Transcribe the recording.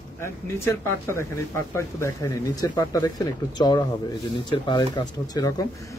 And নিচের পার্টটা দেখেন, এই পার্টটা একটু দেখাই নাই, নিচের পার্টটা দেখছেন একটু চওড়া হবে। এই যে নিচের পাড়ের কাজটা হচ্ছে এরকম।